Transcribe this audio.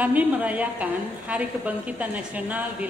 Kami merayakan Hari Kebangkitan Nasional di